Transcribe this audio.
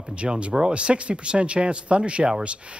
In Jonesboro, a 60% chance thundershowers.